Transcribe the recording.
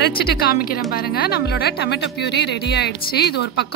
அரைச்சிட்டு காமிக்கிறேன் பாருங்கள். நம்மளோட டொமேட்டோ பியூரி ரெடி ஆயிடுச்சு. இது ஒரு பக்கம்.